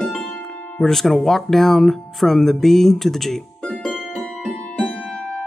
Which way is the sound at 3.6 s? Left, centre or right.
Centre.